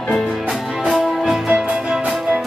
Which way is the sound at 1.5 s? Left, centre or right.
Right.